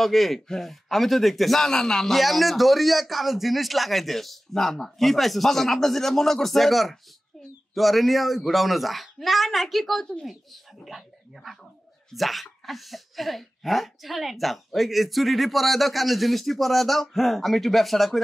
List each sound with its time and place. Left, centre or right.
0.0 s a man's voice: centre